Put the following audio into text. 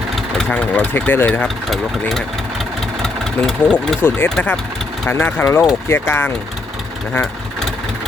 ไปช่างของเราเช็คได้เลยนะครับสำหรับรถคันนี้ฮะ16610S นะครับคันหน้าคาราโลเกียร์กลาง นะฮะ